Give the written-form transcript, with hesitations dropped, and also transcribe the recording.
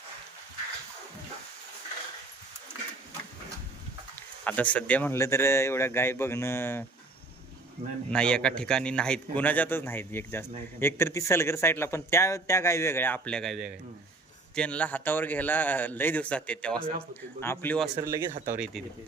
आता सध्या म्हणलं तर एवढ्या गाय बघणं नाही, एका ठिकाणी नाहीत, कोणाच्यातच नाहीत एक जास्त. एक तर ती सलगर साईडला, पण त्या त्या गाय वेगळ्या, आपल्या गाय वेगळ्या. त्यांना हातावर घ्यायला लय दिवस जाते त्या वासर. आपली वासर लगेच हातावर येते ती.